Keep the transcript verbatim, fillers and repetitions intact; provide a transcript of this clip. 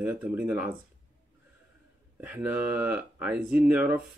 هي تمرين العزل. إحنا عايزين نعرف.